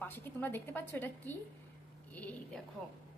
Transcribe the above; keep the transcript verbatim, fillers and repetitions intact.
পাশে কি তোমরা দেখতে পাচ্ছ এটা কি? এই দেখো।